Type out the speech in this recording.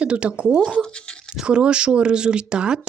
До такого хорошого результату.